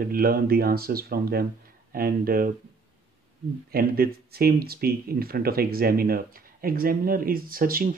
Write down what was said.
Learn the answers from them, and the same speak in front of examiner. Examiner is searching.